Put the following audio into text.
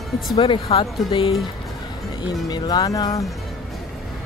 It's very hot today in Milano.